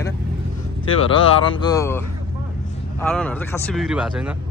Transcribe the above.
होइन, त्यही भएर आरनहरू चाहिँ खासै बिक्री भएको छैन।